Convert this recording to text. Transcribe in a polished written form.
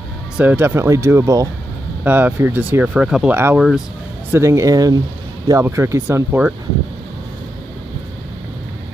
So definitely doable if you're just here for a couple of hours sitting in the Albuquerque Sunport.